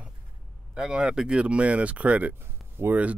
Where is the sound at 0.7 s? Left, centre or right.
Centre.